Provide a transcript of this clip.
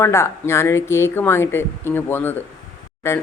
കൊണ്ടാ ഞാനൊരു കേക്ക് വാങ്ങിയിട്ട് ഇങ്ങ് പോന്നത്. ഉടൻ.